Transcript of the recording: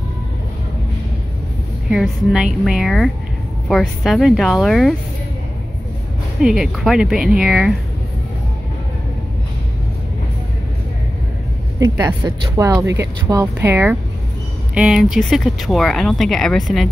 Here's Nightmare for $7. You get quite a bit in here. I think that's a 12. You get 12 pair. And Juicy Couture. I don't think I ever seen a